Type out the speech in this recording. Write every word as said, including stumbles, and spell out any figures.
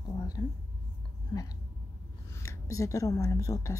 Oldim. Mana bizada ro'molimiz o'rtasi.